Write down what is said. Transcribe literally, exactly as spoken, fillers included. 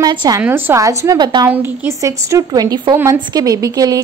My channel. सो आज मैं बताऊंगी कि six to twenty four months के बेबी के लिए।